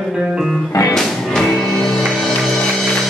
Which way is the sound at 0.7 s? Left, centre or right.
Left.